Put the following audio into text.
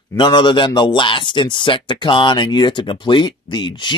None other than the last Insecticon, and you have to complete the G.